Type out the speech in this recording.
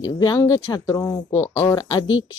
दिव्यांग छात्रों को और अधिक।